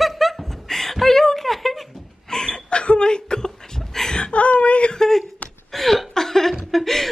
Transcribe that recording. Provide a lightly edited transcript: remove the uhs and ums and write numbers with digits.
Are you okay? Oh my gosh. Oh my gosh.